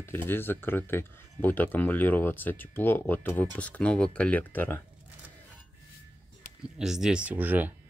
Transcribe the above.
Здесь закрытый. Будет аккумулироваться тепло от выпускного коллектора. Здесь уже.